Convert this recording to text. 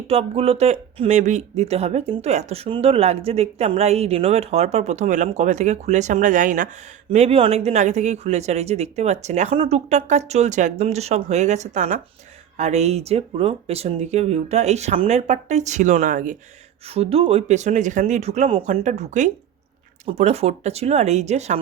টবগুলোতে maybe দিতে হবে, কিন্তু এত সুন্দর লাগছে দেখতে। আমরা এই রিনোভেট হওয়ার পর প্রথম এলাম, কবে থেকে খুলেছে আমরা জানি না, মেবি অনেক দিন আগে থেকেই খুলেছে। আর এই যে দেখতে পাচ্ছেন এখনও টুকটাক কাজ চলছে, একদম যে সব হয়ে গেছে তা না। আর এই যে পুরো পেছন দিকে ভিউটা, এই সামনের পার্টটাই ছিল না আগে, শুধু ওই পেছনে যেখান দিয়ে ঢুকলাম ওখানটা ঢুকেই উপরে ফোর্টটা ছিল। আর এই যে সামনে।